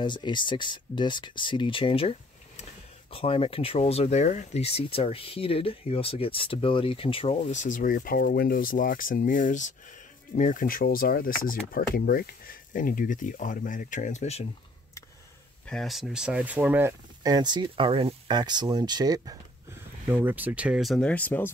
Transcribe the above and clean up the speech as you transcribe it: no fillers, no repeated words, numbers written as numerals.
Has a 6-disc CD changer. Climate controls are there. The seats are heated. You also get stability control. This is where your power windows, locks, and mirror controls are. This is your parking brake, and you do get the automatic transmission. Passenger side floor mat and seat are in excellent shape. No rips or tears in there. Smells